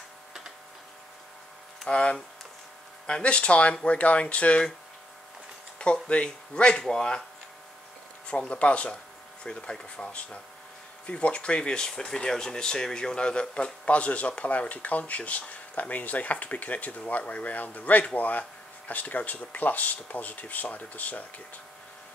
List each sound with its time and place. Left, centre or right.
1.9 s speech: left
6.0 s speech: left
8.3 s speech: left